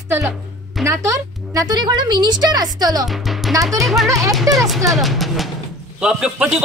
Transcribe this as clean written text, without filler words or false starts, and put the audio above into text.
आसतलो, नातर एक व्हडलो मिनिस्टर आसतलो, नातर एक व्हडलो एक्टर आसतलो. तो आपके पति.